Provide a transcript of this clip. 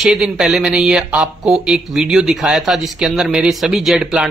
6 दिन पहले मैंने ये आपको एक वीडियो दिखाया था जिसके अंदर मेरे सभी जेड प्लांट।